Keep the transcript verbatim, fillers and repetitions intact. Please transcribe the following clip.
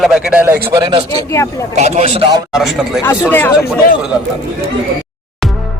Packet यायला expiry नसते. पाच वर्ष दहा महाराष्ट्रातलं एक असू दे, संपूर्ण सुरू झालं.